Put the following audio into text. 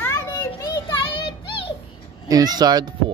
Inside the fort.